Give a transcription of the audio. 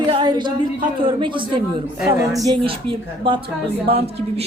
Ayrıca bir pat örmek istemiyorum. Kalın, geniş bir bant gibi bir